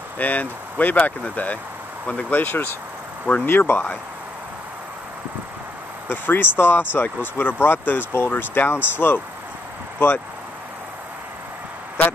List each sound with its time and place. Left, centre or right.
0.2 s speech: left
6.0 s speech: left